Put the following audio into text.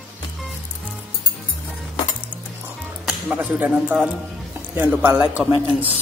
Terima kasih udah nonton. Jangan lupa like, comment, and